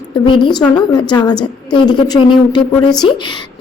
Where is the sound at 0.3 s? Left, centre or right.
Left.